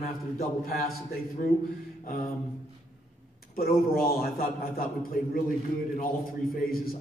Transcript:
After the double pass that they threw. But overall, I thought we played really good in all three phases.